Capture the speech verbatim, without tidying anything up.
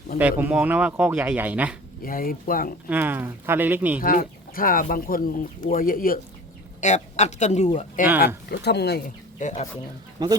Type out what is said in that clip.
แต่ผมมองนะว่าคอกใหญ่ๆนะ ใหญ่กว้าง อ่า ถ้าเล็กๆนี่ ถ้าถ้าบางคนวัวเยอะๆแอบอัดกันอยู่อะแออัดแล้วทำไงแออัดอย่างนั้น มันก็